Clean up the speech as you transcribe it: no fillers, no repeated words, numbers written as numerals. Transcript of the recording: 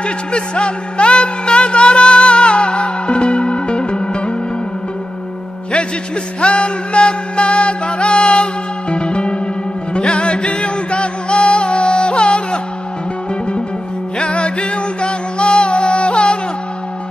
Gecikmisən Məmməd Araz, gecikmisən Məmməd Araz, yəqin dağlar, yəqin dağlar.